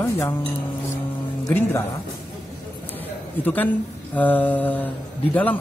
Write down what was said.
Yang Gerindra itu kan di dalam.